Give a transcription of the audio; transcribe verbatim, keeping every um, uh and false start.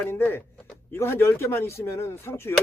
인데 이거 한 열 개만 있으면은 상추 열.